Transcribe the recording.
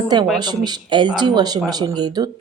ಮತ್ತು washing machine, LG washing ಮಿಷಿನ್ಗೆ ಇದು.